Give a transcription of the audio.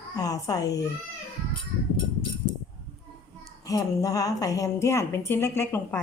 ใส่ แฮมนะคะ ใส่แฮมที่หั่นเป็นชิ้นเล็ก ๆ ลงไป